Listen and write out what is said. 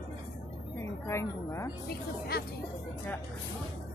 Kein Hunger. Nicht so fertig. Ja.